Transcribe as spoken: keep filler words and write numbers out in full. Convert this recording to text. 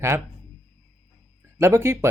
ครับ ดับเบิลคลิกเปิด